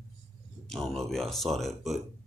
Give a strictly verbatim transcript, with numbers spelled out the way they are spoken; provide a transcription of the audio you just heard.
I don't know if y'all saw that, but.